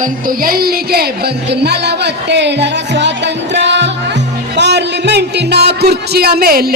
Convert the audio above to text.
ಬಂತು, ಎಲ್ಲಿಗೆ ಬಂತು 47ರ ಸ್ವಾತಂತ್ರ್ಯ? ಪಾರ್ಲಿಮೆಂಟಿನ ಕುರ್ಚಿಯ ಮೇಲೆ.